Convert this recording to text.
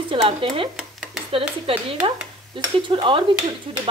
चलाते हैं, इस तरह से करिएगा तो इसके और भी छोटे छोटे।